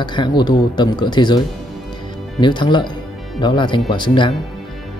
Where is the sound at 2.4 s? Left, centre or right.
Centre.